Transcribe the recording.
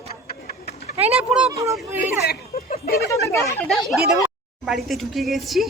এই না, পুরো পুরো দিবি তোদেরকে, এটা দিয়ে দেবো। বাড়িতে ঢুকে গেছি।